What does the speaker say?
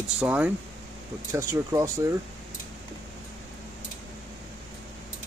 Sign, put tester across there.